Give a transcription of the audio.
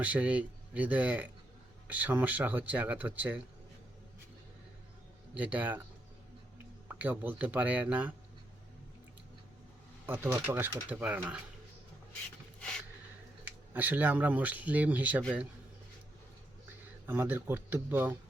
মানুষেরই হৃদয়ে সমস্যা হচ্ছে, আঘাত হচ্ছে, যেটা কেউ বলতে পারে না অথবা প্রকাশ করতে পারে না। আসলে আমরা মুসলিম হিসাবে আমাদের কর্তব্য।